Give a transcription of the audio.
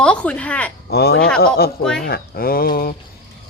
ขุนหา อ๋อ ขุนหา ออก ขุนหา อ๋อ